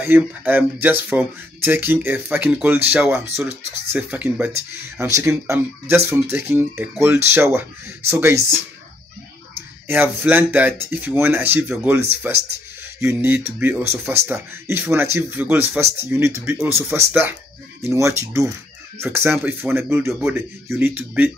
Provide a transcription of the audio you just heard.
Him, I am just from taking a fucking cold shower. I'm sorry to say fucking, but I'm just from taking a cold shower. So guys, I have learned that if you want to achieve your goals fast, you need to be also faster. If you want to achieve your goals fast, you need to be also faster in what you do. For example, if you want to build your body, you need to be